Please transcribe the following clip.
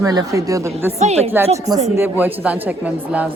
Laf ediyor da bir de sınıftakiler çok çıkmasın diye bu açıdan çekmemiz lazım.